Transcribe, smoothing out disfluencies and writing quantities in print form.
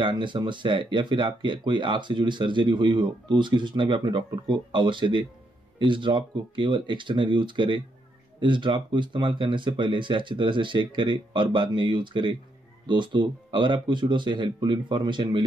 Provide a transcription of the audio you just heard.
अन्य समस्या है या फिर आपकी कोई आंख से जुड़ी सर्जरी हुई हो तो उसकी सूचना भी अपने डॉक्टर को अवश्य दे। इस ड्रॉप को केवल एक्सटर्नल यूज करें। इस ड्रॉप को इस्तेमाल करने से पहले इसे अच्छी तरह से शेक करें और बाद में यूज करें। दोस्तों, अगर आपको इस वीडियो से हेल्पफुल इन्फॉर्मेशन मिली।